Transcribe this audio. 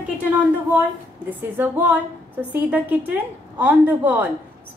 Kitten on the wall. This is a wall. So see the kitten on the wall.